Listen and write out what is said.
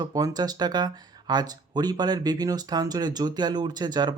50 টাকা। আজ হরিপালের বিভিন্ন স্থান জুড়ে জ্যোতি আলু উঠছে, যার